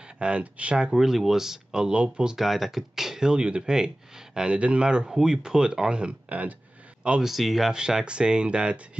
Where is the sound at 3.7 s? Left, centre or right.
Centre; by 6.5 s right.